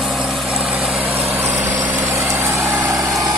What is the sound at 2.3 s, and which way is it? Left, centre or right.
Vehicle, right.